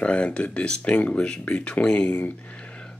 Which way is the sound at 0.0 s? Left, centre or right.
Left.